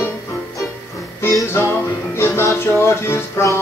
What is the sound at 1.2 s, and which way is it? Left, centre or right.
Music, left.